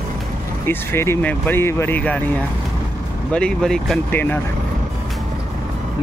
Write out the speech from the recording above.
इस फेरी में बड़ी बड़ी गाड़ियाँ, बड़ी बड़ी कंटेनर।